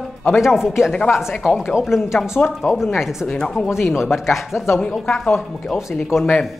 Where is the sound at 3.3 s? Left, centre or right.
Centre.